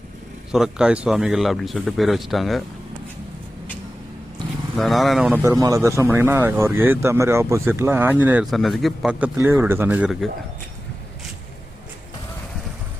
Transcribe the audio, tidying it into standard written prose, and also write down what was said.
சுரக்காய் சுவாமிகள் அப்படின்னு சொல்லிட்டு பேர் வச்சுட்டாங்க. இந்த நாராயணவன பெருமாளை தரிசனம் பண்ணிங்கன்னா அவருக்கு எழுத்த மாதிரி ஆப்போசிட்டில் ஆஞ்சநேயர் சன்னதிக்கு பக்கத்துலேயே இவருடைய சன்னதி இருக்குது.